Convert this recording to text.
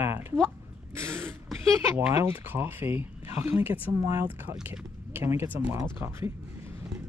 What? Wild coffee. How can we get some wild coffee? Can we get some wild coffee?